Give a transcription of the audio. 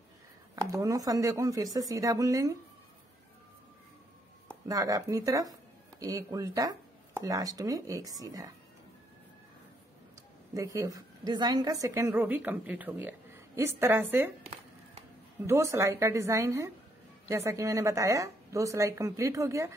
अब दोनों फंदे को हम फिर से सीधा बुन लेंगे, धागा अपनी तरफ, एक उल्टा, लास्ट में एक सीधा। देखिए डिजाइन का सेकेंड रो भी कंप्लीट हो गया। इस तरह से दो सिलाई का डिजाइन है, जैसा कि मैंने बताया दो सिलाई कंप्लीट हो गया।